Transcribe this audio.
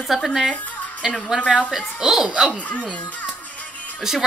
Up in there in one of her outfits. Oh, She